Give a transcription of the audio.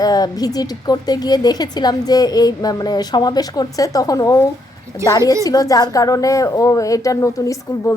Visit করতে গিয়ে দেখেছিলাম যে এই মানে সমাবেশ করছে, তখন ও দাঁড়িয়েছিল, যার কারণে ও এটা নতুন স্কুল।